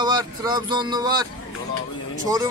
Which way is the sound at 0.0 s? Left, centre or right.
Centre.